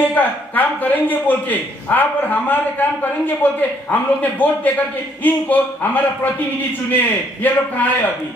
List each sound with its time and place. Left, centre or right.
0.0 s a man's voice: left